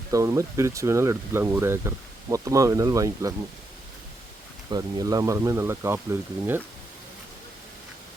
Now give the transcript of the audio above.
தகுந்த மாதிரி பிரித்து வேணாலும் எடுத்துக்கலாங்க. ஒரு ஏக்கர் மொத்தமாக வேணாலும் வாங்கிக்கலாங்க. பாருங்கள், எல்லா மரமே நல்லா காப்பில் இருக்குதுங்க.